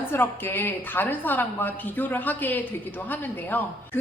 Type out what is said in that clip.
자연스럽게 다른 사람과 비교를 하게 되기도 하는데요. 그